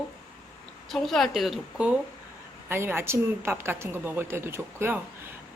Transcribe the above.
청소할 때도 좋고 아니면 아침밥 같은 거 먹을 때도 좋고요.